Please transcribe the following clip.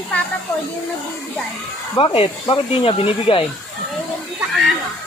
Papa po, hindi yung nagbibigay. Bakit? Bakit di niya binibigay? Eh, hindi sa kanya.